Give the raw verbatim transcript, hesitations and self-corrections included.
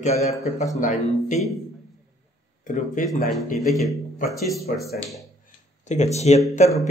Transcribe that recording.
क्या है आपके पास ninety rupees ninety, देखिए पच्चीस परसेंट, ठीक है, छिहत्तर रुपये।